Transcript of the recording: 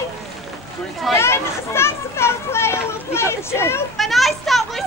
Then a saxophone player will play a tune. When I start